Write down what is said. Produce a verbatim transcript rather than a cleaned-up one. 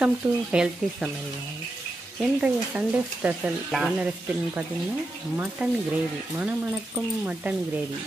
Welcome to healthy சமையல். இன்றைய Sunday special என்ன ரெசிபின்னு பார்த்தீங்கன்னா மட்டன் கிரேவி, மணமணக்கும் மட்டன் கிரேவி.